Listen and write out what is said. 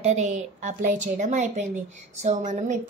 Apply చేయడం అయిపోయింది. So మనం.